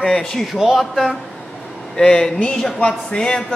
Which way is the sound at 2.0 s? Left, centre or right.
Centre.